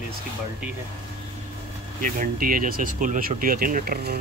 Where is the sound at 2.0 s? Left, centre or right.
Right.